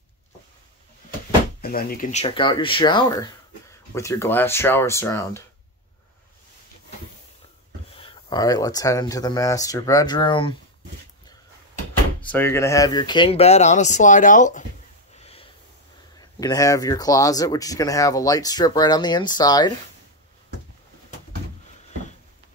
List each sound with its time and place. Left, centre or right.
1.6 s speech: left; by 5.4 s centre
7.9 s speech: centre
12.3 s speech: centre; by 14.6 s left
15.1 s snort: centre
16.2 s speech: centre